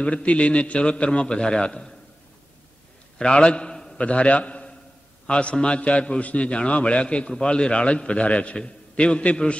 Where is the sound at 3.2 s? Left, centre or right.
Centre.